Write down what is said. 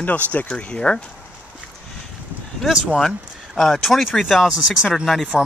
Window sticker here. This one, 23,694